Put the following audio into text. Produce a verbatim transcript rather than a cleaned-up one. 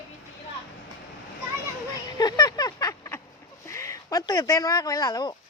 มันตื่นเต้นมากเลยล่ะลูก